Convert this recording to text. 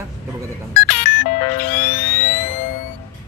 Coba kita.